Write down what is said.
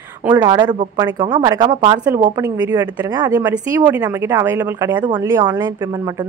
உங்களோட order book பண்ணிக்கோங்க. மறக்காமல் parcel opening video எடுத்துருங்க. அதே மாதிரி சிஓடி நம்மக்கிட்ட அவைலபிள் கிடையாது, only online payment மட்டும்.